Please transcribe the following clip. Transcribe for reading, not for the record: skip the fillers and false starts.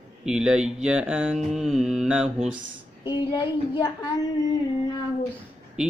إلي أنه إلي أنه.